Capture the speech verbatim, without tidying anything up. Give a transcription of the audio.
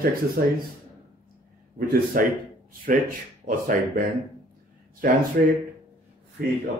Exercise, which is side stretch or side bend. Stand straight, feet up.